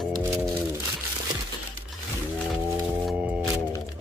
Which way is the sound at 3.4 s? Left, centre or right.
Centre.